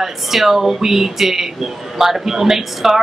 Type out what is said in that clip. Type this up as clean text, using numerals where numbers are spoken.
Still, we did, a lot of people made scarves.